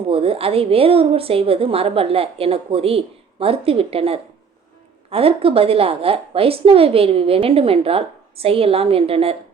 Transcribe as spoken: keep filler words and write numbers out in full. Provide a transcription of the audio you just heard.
போது அதை வேறொருவர் செய்வது மரபல்ல என கூறி மறுத்துவிட்டனர். அதற்கு பதிலாக வைஷ்ணவ வேள்வி வேண்டுமென்றால் செய்யலாம் என்றனர்.